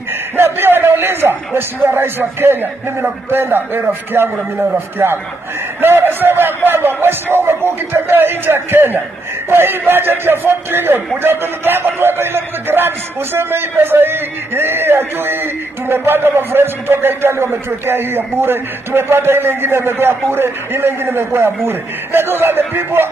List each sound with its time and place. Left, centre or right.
0.4 s a man's voice: right